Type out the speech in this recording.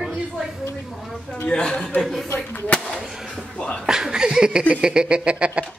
He's like really monotone and stuff, but he's like, wow. Fuck.